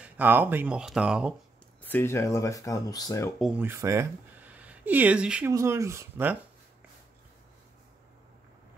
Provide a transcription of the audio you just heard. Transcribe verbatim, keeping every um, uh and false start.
A alma é imortal, seja ela vai ficar no céu ou no inferno. E existem os anjos, né?